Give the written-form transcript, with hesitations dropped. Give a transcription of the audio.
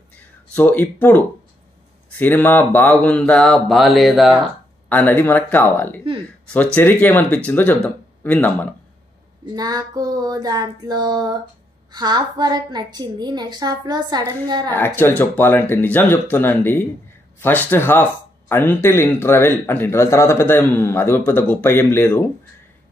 So ఇప్పుడు cinema బాగుందా బాలేదా అన్నది మనకు కావాలి. సో చెరికి ఏమనిపించిందో చెప్దాం, విందాం మనం. నాకు దాంట్లో హాఫ్ వరకు నచ్చింది, నెక్స్ట్ హాఫ్ లో సడన్ గా యాక్చువల్ చెప్పాలంటే నిజం చెప్తున్నాండి, first half until interval, అంటే ఇంటర్వెల్ తర్వాత పెద్ద అది కూడా పెద్ద గొప్ప ఏం లేదు.